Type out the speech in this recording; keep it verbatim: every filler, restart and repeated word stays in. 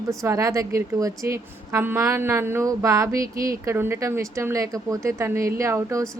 స్వర దగ్గరికి వచ్చి, అమ్మ నన్ను బాబీకి ఇక్కడ ఉండటం ఇష్టం లేకపోతే తను వెళ్ళి అవుట్ హౌస్.